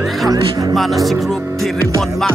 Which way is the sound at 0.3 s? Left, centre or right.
Right.